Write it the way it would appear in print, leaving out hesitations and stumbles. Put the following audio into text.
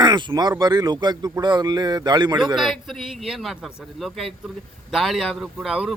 ಸುಮಾರು ಬಾರಿ ಲೋಕಾಯುಕ್ತರು ಕೂಡ ಅದರಲ್ಲಿ ದಾಳಿ ಮಾಡಿದ್ದಾರೆ. ಲೋಕಾಯುಕ್ತರು ಈಗ ಏನ್ ಮಾಡ್ತಾರೆ ಸರ್? ಲೋಕಾಯುಕ್ತರಿಗೆ ದಾಳಿ ಆದ್ರೂ ಕೂಡ ಅವರು.